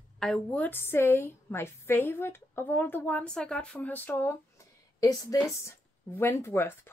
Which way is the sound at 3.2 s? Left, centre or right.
Centre.